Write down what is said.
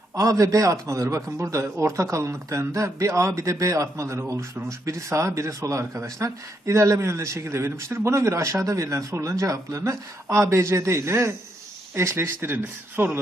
A ve B atmaları, bakın burada orta kalınlıklarında bir A bir de B atmaları oluşturmuş. Biri sağa biri sola arkadaşlar. İlerleme yönleri şekilde verilmiştir. Buna göre aşağıda verilen soruların cevaplarını A, B, C, D ile eşleştiriniz. Soruları